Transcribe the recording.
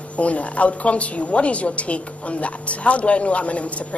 owner. I would come to you. What is your take on that? How do I know I'm an entrepreneur?